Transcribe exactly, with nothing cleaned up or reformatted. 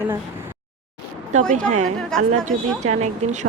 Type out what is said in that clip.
না। তবে হ্যাঁ, আল্লাহ যদি চান একদিন।